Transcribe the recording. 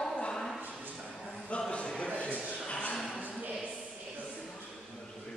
That was the heritage. Yes.